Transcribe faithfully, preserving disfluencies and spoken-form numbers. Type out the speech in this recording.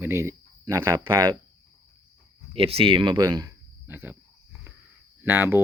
วันนี้นะครับพา FC มาเบิ่งนะครับ นาบัว